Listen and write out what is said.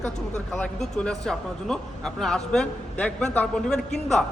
চমৎকার কালার কিন্তু চলে আসছে আপনার জন্য। আপনারা আসবেন, দেখবেন, তারপর নেবেন, কিংবা।